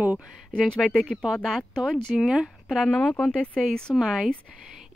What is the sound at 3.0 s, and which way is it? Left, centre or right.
Speech, left.